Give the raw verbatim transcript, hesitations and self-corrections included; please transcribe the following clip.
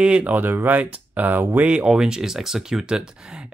Or the right uh, way orange is executed.